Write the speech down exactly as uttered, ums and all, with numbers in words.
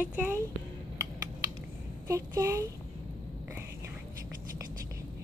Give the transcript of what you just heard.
Cai. Cai.